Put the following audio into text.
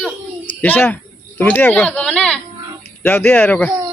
ঈশা, তুমি দিয়ে গা। মানে যাও, দিয়ে আর।